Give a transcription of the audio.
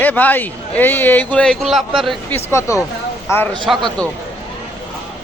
এ ভাই, এইগুলো আপনার পিস কত আর শ কত?